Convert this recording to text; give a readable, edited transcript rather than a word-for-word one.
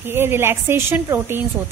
ये relaxation proteins होते।